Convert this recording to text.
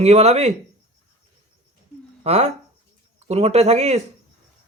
লুঙ্গি বানাবি? হ্যাঁ, কোন ঘরটায় থাকিস?